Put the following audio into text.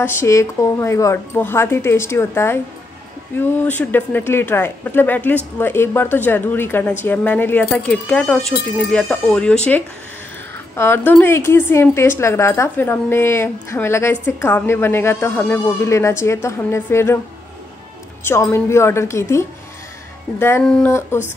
Shake, oh my God, बहुत ही tasty होता है। You should definitely try, मतलब एटलीस्ट एक बार तो ज़रूरी करना चाहिए। मैंने लिया था किटकैट और छोटी ने लिया था ओरियो शेक, और दोनों एक ही सेम टेस्ट लग रहा था। फिर हमें लगा इससे काम नहीं बनेगा तो हमें वो भी लेना चाहिए, तो हमने फिर चाउमीन भी ऑर्डर की थी। Then उस।